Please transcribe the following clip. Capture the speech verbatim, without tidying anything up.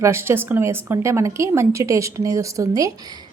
Crush చేసుకుని వేసుకుంటే మనకి మంచి టేస్ట్ అనేది వస్తుంది.